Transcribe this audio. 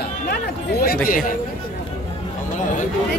देखिए।